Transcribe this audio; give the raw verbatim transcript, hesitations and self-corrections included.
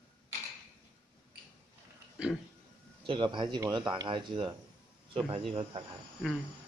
这个排气孔要打开，记得，这个排气孔打开。嗯。